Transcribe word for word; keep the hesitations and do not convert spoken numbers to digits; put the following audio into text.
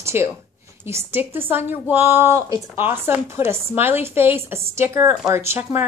Two. You stick this on your wall. It's awesome. Put a smiley face, a sticker, or a check mark.